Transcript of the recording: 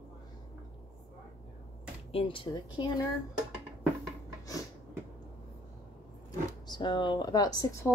Into the canner. So about 6